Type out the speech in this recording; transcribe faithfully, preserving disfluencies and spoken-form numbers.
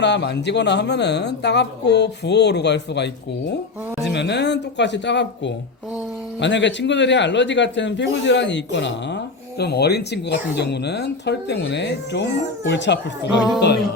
만지거나 하면은 따갑고 부어오르고 할 수가 있고, 맞으면은 똑같이 따갑고, 만약에 친구들이 알러지 같은 피부 질환이 있거나 좀 어린 친구 같은 경우는 털 때문에 좀 골치 아플 수가 있어요.